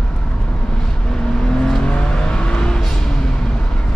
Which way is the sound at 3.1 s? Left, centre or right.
Centre.